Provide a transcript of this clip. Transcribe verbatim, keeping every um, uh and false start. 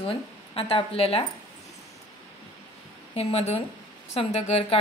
आता आपल्याला हे मधून समजा गर काढ.